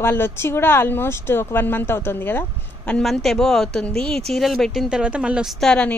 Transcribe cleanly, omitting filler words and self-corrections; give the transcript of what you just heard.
వాళ్ళు వచ్చి కూడా ఆల్మోస్ట్ ఒక 1 మంత్ అవుతుంది కదా, 1 మంత్ ఎబో అవుతుంది. ఈ చీరలు పెట్టిన తర్వాత మళ్ళీ వస్తారని.